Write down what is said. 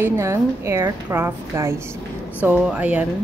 Ng aircraft, guys. So, ayan.